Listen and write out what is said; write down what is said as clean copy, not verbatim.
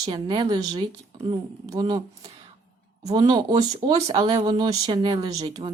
Ще не лежить. Ну, воно ось-ось, але воно ще не лежить.